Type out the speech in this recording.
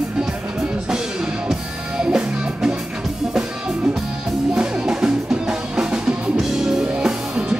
Everybody's good.